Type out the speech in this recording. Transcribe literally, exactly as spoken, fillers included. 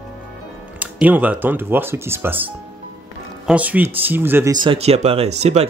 Et on va attendre de voir ce qui se passe. Ensuite, si vous avez ça qui apparaît, c'est pas